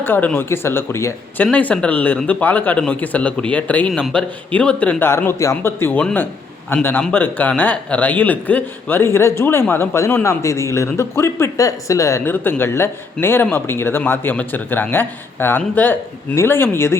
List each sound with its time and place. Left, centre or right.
0.0 s a man's voice: left
1.5 s a man's voice: centre
4.9 s speech: left
7.1 s a man's voice: left
12.2 s a man's voice: left